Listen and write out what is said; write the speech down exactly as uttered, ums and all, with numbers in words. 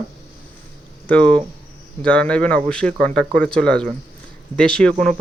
তো যারা নেবেন অবশ্যই কন্ট্যাক্ট করে চলে আসবেন। দেশীয় কোনো।